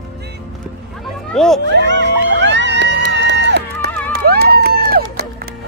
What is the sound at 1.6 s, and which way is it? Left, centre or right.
Music, right.